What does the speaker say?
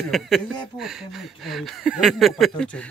Jebote, majke, evo, da uzmemo pa trče.